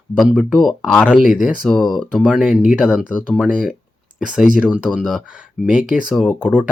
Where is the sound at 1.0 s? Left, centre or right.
Centre.